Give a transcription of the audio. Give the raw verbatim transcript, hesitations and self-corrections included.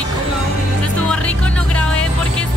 Estuvo rico, no grabé porque